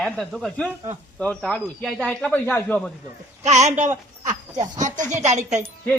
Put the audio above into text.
એમ ધંધો કરશું તો તાર ડોશી આવી જાય એટલા પૈસા આવશે આમાંથી તો. કાયમ તો આ તો જે તારીખ થઈ. છે.